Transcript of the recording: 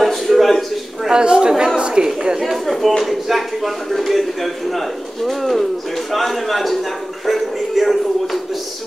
The Rites of Spring. Oh, Stravinsky, yes. Performed exactly 100 years ago tonight. Whoa. So try and imagine that incredibly lyrical, was it bassoon?